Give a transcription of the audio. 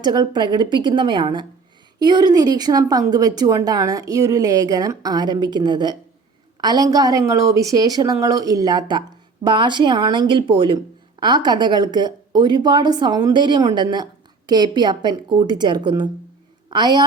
പ്രകടിപ്പിക്കുന്നവയാണ്. ഈ ഒരു നിരീക്ഷണം പങ്കുവെച്ചുകൊണ്ടാണ് ഈ ഒരു ലേഖനം ആരംഭിക്കുന്നത്. അലങ്കാരങ്ങളോ വിശേഷണങ്ങളോ ഇല്ലാത്ത ഭാഷയാണെങ്കിൽ പോലും ആ കഥകൾക്ക് ഒരുപാട് സൗന്ദര്യമുണ്ടെന്ന് കെ.പി. അപ്പൻ കൂട്ടിച്ചേർക്കുന്നു. അയാൾ.